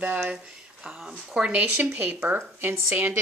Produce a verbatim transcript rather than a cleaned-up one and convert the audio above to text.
The um, coordination paper and sanded.